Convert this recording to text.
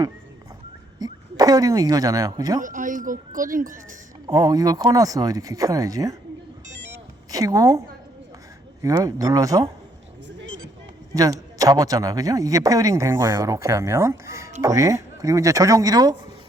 페어링은 이거잖아요. 그죠? 아, 이거 꺼진 것 같아. 이걸 꺼놨어. 이렇게 켜놔야지. 켜고 이걸 눌러서 이제 잡았잖아. 그죠? 이게 페어링 된 거예요. 이렇게 하면 불이. 그리고 이제 조종기로.